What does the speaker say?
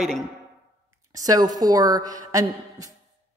So for an